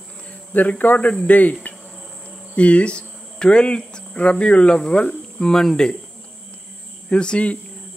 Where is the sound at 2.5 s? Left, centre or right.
Left; by 6.0 s centre.